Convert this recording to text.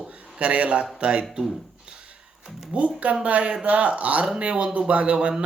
ಕರೆಯಲಾಗ್ತಾ ಇತ್ತು. ಭೂ ಕಂದಾಯದ ಆರನೇ ಒಂದು ಭಾಗವನ್ನು.